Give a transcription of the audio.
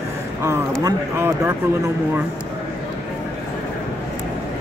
One Dark Ruler No More.